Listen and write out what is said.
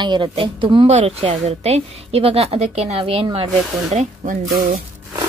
ಆಗಿರುತ್ತೆ, ತುಂಬ ರುಚಿಯಾಗಿರುತ್ತೆ. ಇವಾಗ ಅದಕ್ಕೆ ನಾವೇನು ಮಾಡಬೇಕು ಅಂದರೆ ಒಂದು